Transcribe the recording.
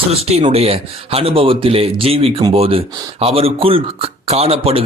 சிருஷ்டியினுடைய அனுபவத்திலே ஜீவிக்கும் போது அவருக்குள் காணப்படுகிற.